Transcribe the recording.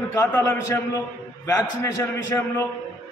ఖాతాల విషయంలో, వ్యాక్సినేషన్ విషయంలో.